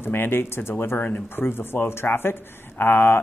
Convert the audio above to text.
The mandate to deliver and improve the flow of traffic.